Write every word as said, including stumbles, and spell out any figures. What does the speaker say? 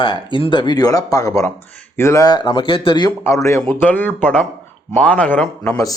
இந்த வீடியோவில் பார்க்க போகிறோம். இதில் நமக்கே தெரியும், அவருடைய முதல் படம் மாநகரம் நம்ம.